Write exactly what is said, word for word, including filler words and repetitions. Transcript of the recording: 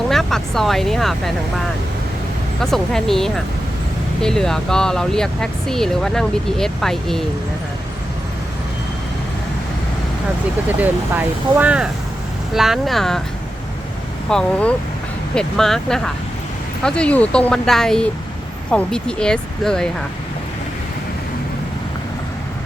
ตรงหน้าปากซอยนี่ค่ะ แฟนทางบ้าน ก็ส่งแค่นี้ค่ะ ที่เหลือก็เราเรียกแท็กซี่ หรือว่านั่ง บี ที เอส ไปเองนะคะ คำซีก็จะเดินไป เพราะว่า ร้านอ่า ของเพจมาร์กนะคะ เขาจะอยู่ตรงบันได ของ บี ที เอส เลยค่ะ